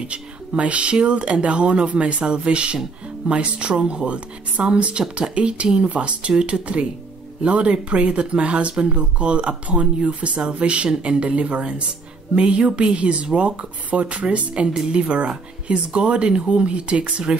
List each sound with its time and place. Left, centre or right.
0.0 s speech: right